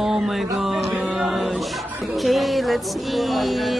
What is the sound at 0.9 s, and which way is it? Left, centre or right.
Mantra, centre.